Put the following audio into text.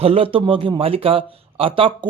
ठरलं तर मग ही मालिका आता.